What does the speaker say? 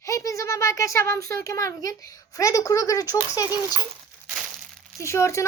Hepinize merhaba arkadaşlar, ben Mustafa Kemal. Bugün Freddy Krueger'ı çok sevdiğim için tişörtünü